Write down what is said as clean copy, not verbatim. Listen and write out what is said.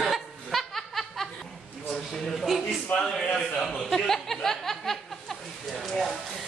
He's smiling right now, he's like, "I'm gonna kill you tonight." Yeah.